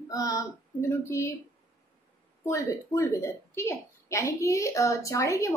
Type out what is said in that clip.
कि cool weather, ठीक है, यानी कि जाड़े के।